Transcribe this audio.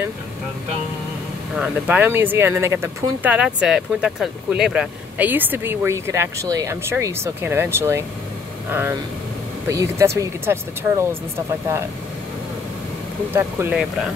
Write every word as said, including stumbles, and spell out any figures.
Dun, dun, dun. Uh, the Biomuseo, and then they got the Punta, that's it, Punta Culebra. That used to be where you could actually, I'm sure you still can eventually, um, but you could, that's where you could touch the turtles and stuff like that. Punta Culebra.